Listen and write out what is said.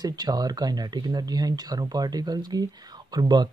से चार kinetic energy है इन चारों पार्टिकल्स की और बाकी।